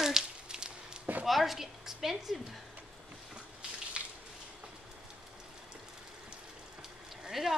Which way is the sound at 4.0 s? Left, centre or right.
Right.